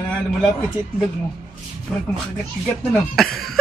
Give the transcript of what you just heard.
Lumalapit sa itlog mo. Parang kumakagat-kagat na, no?